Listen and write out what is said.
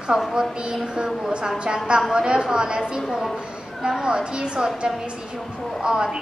ของโปรตีนคือหมูสามชั้นตามมาด้วยคอและซี่โครงเนื้อหมูที่สดจะมีสีชมพูอ่อน